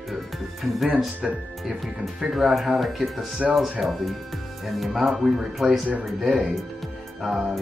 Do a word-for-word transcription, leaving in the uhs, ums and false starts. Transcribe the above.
Convinced that if we can figure out how to get the cells healthy and the amount we replace every day, uh,